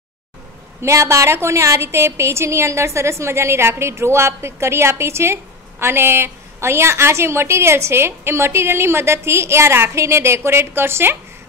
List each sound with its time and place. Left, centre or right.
0.8 s a woman's voice: right